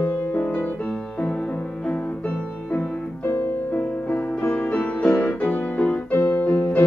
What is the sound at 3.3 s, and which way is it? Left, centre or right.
Music, left.